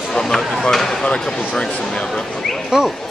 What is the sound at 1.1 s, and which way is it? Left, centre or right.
Speech, centre.